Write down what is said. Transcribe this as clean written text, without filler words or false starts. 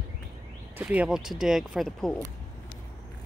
to be able to dig for the pool.